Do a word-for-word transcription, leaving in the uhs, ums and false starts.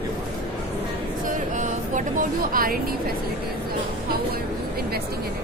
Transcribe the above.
Sir, uh, what about your R and D facilities? Uh, how are you investing in it?